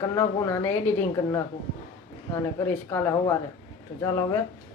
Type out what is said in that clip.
કરી નાખું ને આને એડિટિંગ કરી નાખું, આને કરીશ કાલે સવારે. તો ચાલો હવે.